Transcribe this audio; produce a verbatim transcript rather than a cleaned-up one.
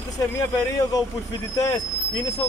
Σε μια περίοδο όπου οι φοιτητές είναι στο